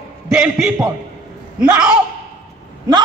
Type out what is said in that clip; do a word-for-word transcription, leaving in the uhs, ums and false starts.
Them people. Now, now.